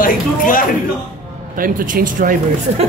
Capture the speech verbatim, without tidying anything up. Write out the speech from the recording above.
My God! Time to change drivers.